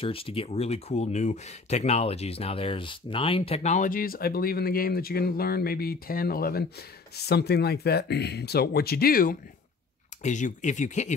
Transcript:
To get really cool new technologies. Now there's 9 technologies, I believe, in the game that you can learn, maybe 10, 11, something like that. So what you do is if